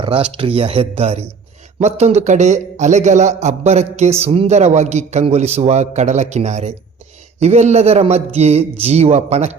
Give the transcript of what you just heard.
ರಾಷ್ಟ್ರೀಯ ಹೆದ್ದಾರಿ, ಮತ್ತೊಂದು ಕಡೆ ಅಲೆಗಳ ಅಬ್ಬರಕ್ಕೆ ಸುಂದರವಾಗಿ ಕಂಗೊಳಿಸುವ ಕಡಲ ಕಿನಾರೆ. ಇವೆಲ್ಲದರ ಮಧ್ಯೆ ಜೀವ ಪಣಕ್ಕೆ.